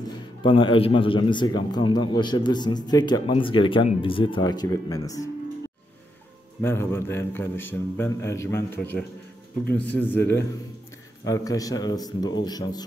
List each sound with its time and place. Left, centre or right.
0.0 s a man's voice: centre
6.6 s a man's voice: centre